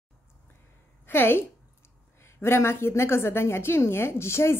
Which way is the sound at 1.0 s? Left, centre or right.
Left.